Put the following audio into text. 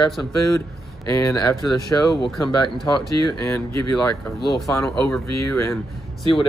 Grab some food, and after the show, we'll come back and talk to you and give you like a little final overview and see what